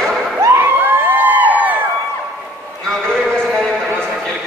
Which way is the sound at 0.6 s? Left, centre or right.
Right.